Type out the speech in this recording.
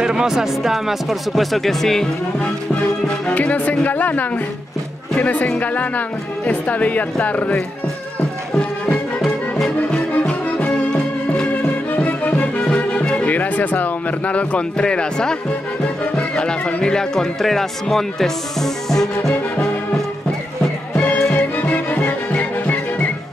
Hermosas damas, por supuesto que sí. Quienes engalanan esta bella tarde. Y gracias a don Bernardo Contreras, ¿ah? A la familia Contreras Montes.